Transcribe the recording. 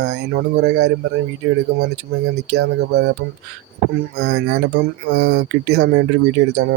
എന്നോടും കുറേ കാര്യം പറഞ്ഞ് വീഡിയോ എടുക്കുമ്പോൾ ചുമ്മാ ഇങ്ങനെ നിൽക്കാന്നൊക്കെ പറഞ്ഞു. അപ്പം ഞാനപ്പം കിട്ടിയ സമയം കൊണ്ടൊരു വീഡിയോ എടുത്താണ്.